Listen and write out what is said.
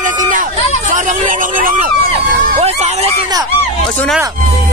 सुनना, ओए सामने सुनना, सुना ना।